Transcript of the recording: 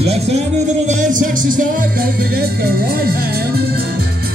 Left hand in the middle there, sexy start. Don't forget the right hand.